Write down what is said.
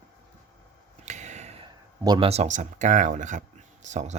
บนมา 239 นะครับ